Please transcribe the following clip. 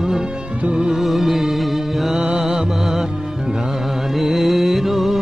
তুমি আমার গানের।